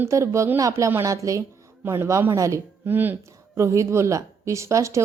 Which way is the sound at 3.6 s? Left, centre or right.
Right.